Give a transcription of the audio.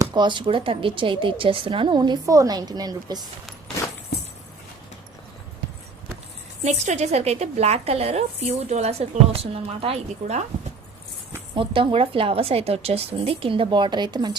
Cost కూడా తగ్గించి అయితే ఇచ్చేస్తున్నాను, only 499 rupees. Next వచ్చేసరికి అయితే black colour pure డోలా సిల్క్లో వస్తుందన్నమాట. ఇది కూడా మొత్తం కూడా ఫ్లవర్స్ అయితే వచ్చేస్తుంది. కింద బార్డర్ అయితే మంచి.